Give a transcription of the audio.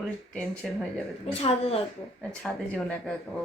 Tension হয়ে যাবে তুমি। ছাদে থাকবো। ছাদে যেও না একা একা।